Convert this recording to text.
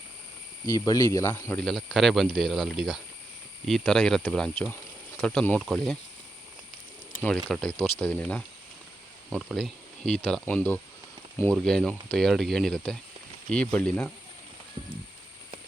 ಈ ಬಳ್ಳಿ ಇದೆಯಲ್ಲ ನೋಡಿ, ಇಲ್ಲೆಲ್ಲ ಕರೆ ಬಂದಿದೆ ಇರಲ್ಲ ಆಲ್ರೆಡಿ. ಈಗ ಈ ಥರ ಇರುತ್ತೆ ಬ್ರಾಂಚು. ಕರೆಕ್ಟಾಗಿ ನೋಡ್ಕೊಳ್ಳಿ. ನೋಡಿ, ಕರೆಕ್ಟಾಗಿ ತೋರಿಸ್ತಾ ಇದ್ದೀನಿ ನಾನು, ನೋಡ್ಕೊಳ್ಳಿ. ಈ ಥರ ಒಂದು 3 ಗೇಣು ಅಥವಾ 2 ಗೇಣಿರುತ್ತೆ ಈ ಬಳ್ಳಿನ.